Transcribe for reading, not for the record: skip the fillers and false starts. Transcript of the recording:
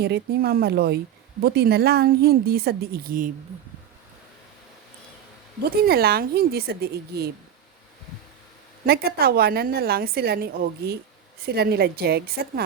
Hirit ni Mama Loy, buti na lang hindi sa diigib. Buti na lang hindi sa diigib. Nagkatawanan na lang sila ni Ogie, sila nila Jegs at Mama.